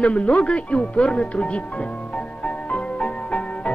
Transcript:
Много и упорно трудиться.